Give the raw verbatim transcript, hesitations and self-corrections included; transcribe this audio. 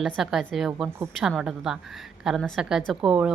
सकाळचा वेळ पण खूप छान वाटत होता, कारण सकाळचं कोवळं.